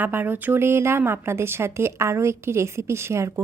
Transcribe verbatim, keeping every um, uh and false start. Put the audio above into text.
আবারও চলে এলাম আপনাদের সাথে আরও একটি রেসিপি শেয়ার।